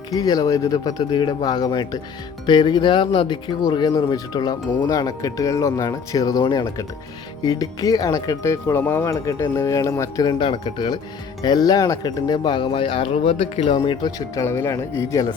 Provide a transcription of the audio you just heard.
ഇടുക്കി ജലവൈദ്യുത പദ്ധതിയുടെ ഭാഗമായിട്ട് പെരിയാർ നദിക്ക് കുറുകെ നിർമ്മിച്ചിട്ടുള്ള 3 അണക്കെട്ടുകളിലൊന്നാണ് ചെറുതോണി അണക്കെട്ട്. ഇടുക്കി അണക്കെട്ട്, കുളമാവ് അണക്കെട്ട് എന്നിവയാണ് മറ്റ് 2 അണക്കെട്ടുകൾ. എല്ലാ അണക്കെട്ടിന്റെയും ഭാഗമായി 60 കിലോമീറ്റർ ചുറ്റളവിലാണ് ഈ.